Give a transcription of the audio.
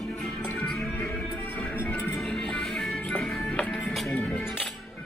이거는 뭐지?